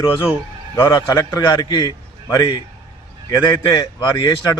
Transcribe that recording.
ఈరోజు గౌరవ కలెక్టర్ గారికి మరి ఏదైతే వారు చేసినటువంటి.